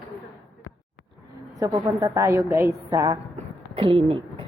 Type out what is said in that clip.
So, pupunta tayo guys sa clinic.